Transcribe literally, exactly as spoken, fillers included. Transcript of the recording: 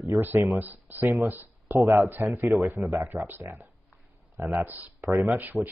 You're seamless, seamless, pulled out ten feet away from the backdrop stand. And that's pretty much what